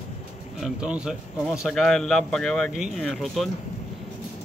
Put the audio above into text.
Entonces vamos a sacar el lámpara que va aquí en el rotor.